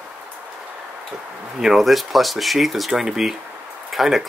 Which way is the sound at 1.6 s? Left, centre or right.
Centre.